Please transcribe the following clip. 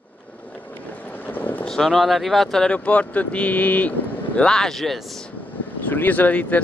Sono arrivato all'aeroporto di Lages, sull'isola di